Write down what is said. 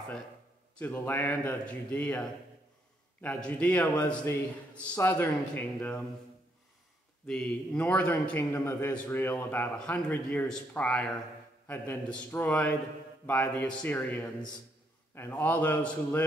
To the land of Judea. Now, Judea was the southern kingdom. The northern kingdom of Israel, about 100 years prior, had been destroyed by the Assyrians, and all those who lived